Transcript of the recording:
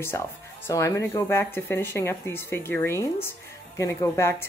Yourself. So I'm going to go back to finishing up these figurines. I'm going to go back to